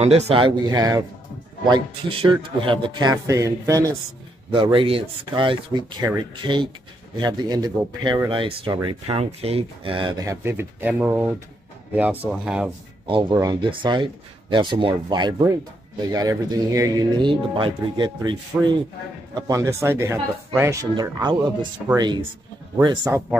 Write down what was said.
On this side, we have white t-shirt. We have the Cafe in Venice, the Radiant Sky Sweet Carrot Cake. They have the Indigo Paradise Strawberry Pound Cake. They have Vivid Emerald. They also have over on this side, they have some more Vibrant. They got everything here you need to buy three, get three free. Up on this side, they have the fresh, and they're out of the sprays. We're at South Park.